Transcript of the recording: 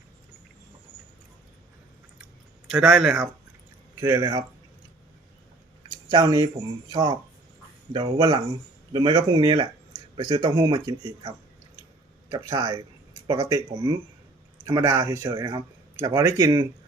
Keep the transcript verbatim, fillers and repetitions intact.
ใช้ได้เลยครับโอเคเลยครับ เจ้านี้ผมชอบ เดี๋ยววันหลัง หรือไม่ก็พรุ่งนี้แหละ ไปซื้อเต้าหู้มากินอีกครับ จับฉ่ายปกติผมธรรมดาเฉยๆนะครับ แต่พอได้กิน